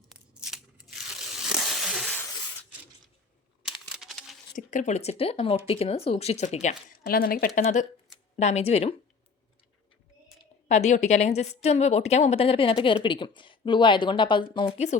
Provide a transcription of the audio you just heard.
Sticker പൊളിച്ചിട്ട് നമ്മൾ ഒട്ടിക്കുന്നത് സൂക്ഷിച്ചൊട്ടിക്കാം, അല്ലാന്നുണ്ടെങ്കിൽ പെട്ടെന്ന് അത് ഡാമേജ് വരും. പതിയെ ഒട്ടിക്കുക, അല്ലെങ്കിൽ ജസ്റ്റ് നമ്മൾ ഒട്ടിക്കാൻ പോകുമ്പോൾ തന്നെ ചിലപ്പോൾ ഇതിനകത്ത് കയറി പിടിക്കും ഗ്ലൂ ആയതുകൊണ്ട്. അപ്പോൾ അത് നോക്കി.